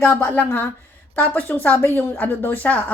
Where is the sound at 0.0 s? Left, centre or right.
Left.